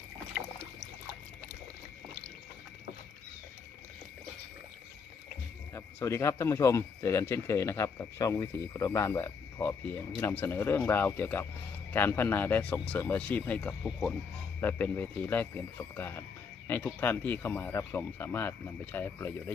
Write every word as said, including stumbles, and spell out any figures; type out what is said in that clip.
ครับสวัสดีครับท่านผู้ชมเจอกันเช่นเคยนะครับกับช่องวิถีคนบ้านแบบพอเพียงที่นำเสนอเรื่องราวเกี่ยวกับการพัฒนาและส่งเสริมอาชีพให้กับผู้คน และเป็นเวทีแลกเปลี่ยนประสบการณ์ ให้ทุกท่านที่เข้ามารับชมสามารถนำไปใช้ประโยชน์ได้